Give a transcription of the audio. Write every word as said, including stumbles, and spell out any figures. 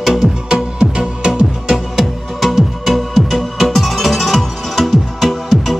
(no speech)